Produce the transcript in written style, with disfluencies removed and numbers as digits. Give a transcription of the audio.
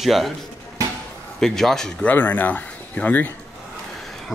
Yeah. Big Josh is grubbing right now. You hungry?